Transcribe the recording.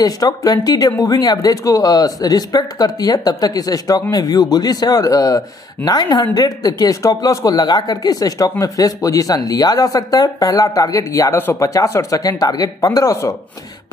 Stock 20 day moving average को respect करती है तब तक इस स्टॉक में व्यू बुलिश है और 900 के स्टॉप लॉस को लगा करके इस स्टॉक में फ्रेश पोजीशन लिया जा सकता है। पहला टारगेट 1150 और सेकेंड टारगेट 1500।